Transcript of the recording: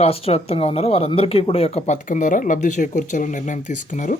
రాష్ట్ర వ్యాప్తంగా ఉన్నారో వారందరికీ కూడా ఈ యొక్క పథకం ద్వారా లబ్ధి చేకూర్చాలని నిర్ణయం తీసుకున్నారు.